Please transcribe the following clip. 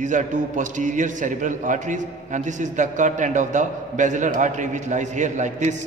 These are two posterior cerebral arteries, and this is the cut end of the basilar artery which lies here like this.